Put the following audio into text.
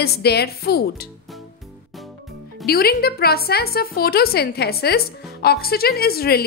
Is their food. During the process of photosynthesis, oxygen is released.